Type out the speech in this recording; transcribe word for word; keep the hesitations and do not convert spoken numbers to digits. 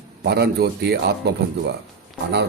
పరంజ్యోతి ఆత్మబంధువ అనాథ.